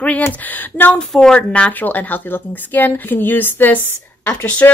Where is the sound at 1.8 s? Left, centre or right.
Left.